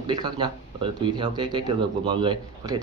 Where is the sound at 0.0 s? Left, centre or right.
Centre.